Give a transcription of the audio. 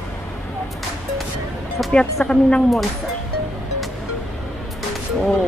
Sa piazza kami ng Monza. Oh.